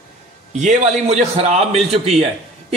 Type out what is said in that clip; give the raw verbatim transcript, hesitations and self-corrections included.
ये वाली मुझे ख़राब मिल चुकी है।